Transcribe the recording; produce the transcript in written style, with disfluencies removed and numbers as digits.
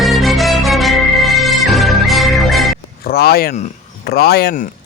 Rayan. Rayan.